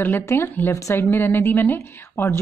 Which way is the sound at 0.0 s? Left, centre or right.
Left.